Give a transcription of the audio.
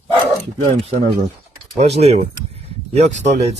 Чіпляємо все назад. Важливо, як ставлять.